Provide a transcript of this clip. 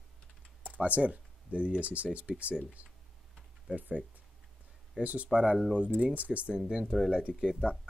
Va a ser de 16 píxeles. Perfecto. Eso es para los links que estén dentro de la etiqueta.